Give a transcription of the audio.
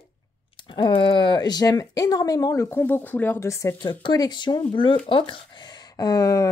J'aime énormément le combo couleur de cette collection bleu ocre.